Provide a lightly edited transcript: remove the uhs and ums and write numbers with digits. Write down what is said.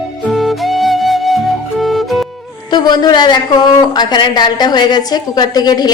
তো বন্ধুরা দেখো, এখানে ডালটা হয়ে গেছে, কুকার থেকে ঢেলে।